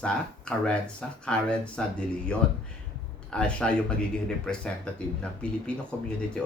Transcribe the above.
Carenza de Leon. Siya yung magiging representative ng Filipino community.